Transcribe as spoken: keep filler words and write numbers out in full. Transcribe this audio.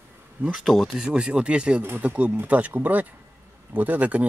Ну что, вот, вот если вот такую тачку брать, вот это, конечно,